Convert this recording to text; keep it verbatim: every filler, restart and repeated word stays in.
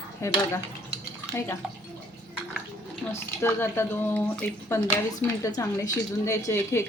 हे बघा, आहे का मस्तच. आता दो एक पंधरा वीस मिनटं चांगले शिजून द्यायचे. एक एक.